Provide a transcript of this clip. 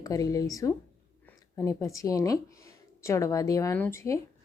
કરી લઈશું અને પછી એને ચડવા દેવાનું છે.